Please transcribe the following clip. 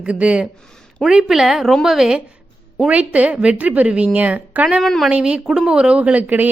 இருக்குது. உழைப்பில் ரொம்பவே உழைத்து வெற்றி பெறுவீங்க. கணவன் மனைவி குடும்ப உறவுகளுக்கிடையே.